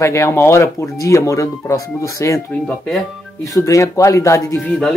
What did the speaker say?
Vai ganhar uma hora por dia morando próximo do centro, indo a pé, isso ganha qualidade de vida.